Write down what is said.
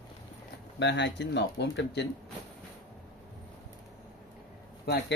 3291 490. Và.